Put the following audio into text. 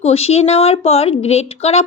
কষিয়ে নেওয়ার পর গ্রেট করা।